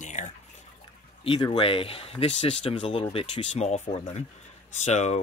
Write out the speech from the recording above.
There. Either way, this system's a little bit too small for them, so